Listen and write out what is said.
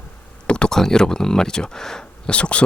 똑똑한 여러분은 말이죠. 속속.